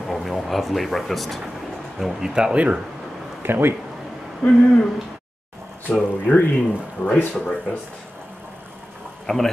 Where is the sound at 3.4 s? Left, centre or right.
Right.